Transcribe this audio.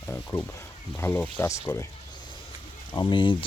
খুব ভালো কাজ করে। আমি।